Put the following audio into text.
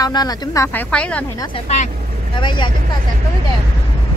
Nên là chúng ta phải khuấy lên thì nó sẽ tan. Rồi bây giờ chúng ta sẽ tưới đều.